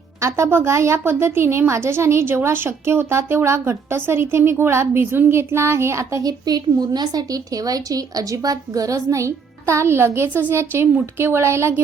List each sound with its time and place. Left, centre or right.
0.2 s a woman's voice: right
6.4 s a woman's voice: right